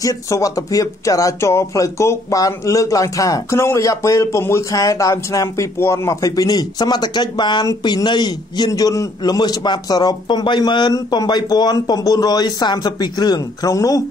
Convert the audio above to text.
ជាតិសុវត្ថិភាពចរាចរណ៍ផ្លូវគោកបានលើកឡើងថា ក្នុងរយៈពេល6ខែដើមឆ្នាំ2022នេះ សមត្ថកិច្ចបានពិន័យយានយន្តល្មើសច្បាប់សរុប 88,932 គ្រឿង ក្នុងនោះ